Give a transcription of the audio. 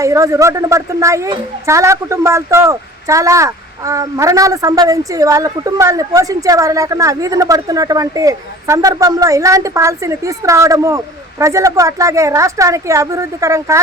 ఈరోజు రోడ్డును పడుతున్నాయి. చాలా కుటుంబాలతో చాలా మరణాలు సంభవించి వాళ్ళ కుటుంబాలని పోషించేవారు లేకుండా వీధిన పడుతున్నటువంటి సందర్భంలో ఇలాంటి పాలసీని తీసుకురావడము ప్రజలకు అట్లాగే రాష్ట్రానికి అభివృద్ధికరం కాదు.